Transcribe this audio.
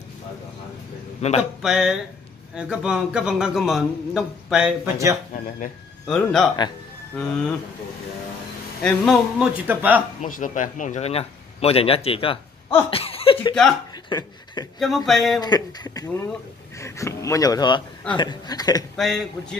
Các bạn các bạn các bạn nó bay bay chưa? Ở lúc đó. Ừ. Em mau mau chỉ tập bài. Mau chỉ tập bài, mau cho cái nhau. Mau dành giá trị cơ. Ơ, chỉ cả. Cho mau bay. Mau nhiều thôi. Bay của chị.